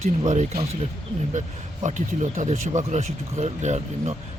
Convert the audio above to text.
তিনবার এই কাউন্সিলের প্রার্থী ছিল, তাদের সেবা করার সুযোগ করে দেওয়ার জন্য।